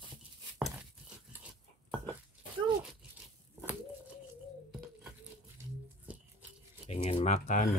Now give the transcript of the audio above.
Pengen makan.